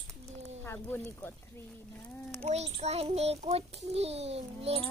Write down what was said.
હાબુની કોથળી ના. કોઈ કને કોથળી.